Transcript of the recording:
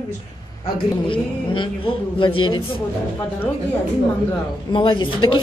А гриль у него был владелец. Вот по дороге один мангал. Молодец. Таких.